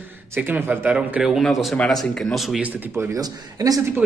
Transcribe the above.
Sé que me faltaron, creo, una o dos semanas en que no subí este tipo de videos. En este tipo de